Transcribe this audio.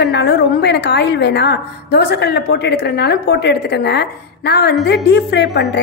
ரொம்ப எனக்கு ஆயில் வேணாம், தோசைக்கல்லில் போட்டு எடுக்கிறனாலும் போட்டு எடுத்துக்கோங்க. நான் வந்து டீப் ஃப்ரை பண்ணுறேன்.